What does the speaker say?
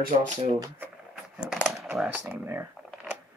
There's also last name there.